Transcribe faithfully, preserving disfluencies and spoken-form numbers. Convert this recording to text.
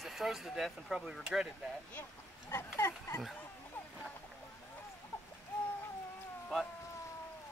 That froze to death and probably regretted that. Yeah. But.